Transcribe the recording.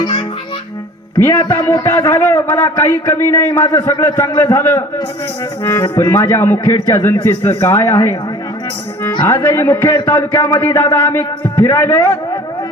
मी आता मोठा झालो, मला काही कमी नाही, माझं सगळं चांगलं झालं, पण माझ्या मुखेडच्या जनतेचं काय आहे? आजही मुखेड तालुक्यामध्ये दादा आम्ही फिरायलो.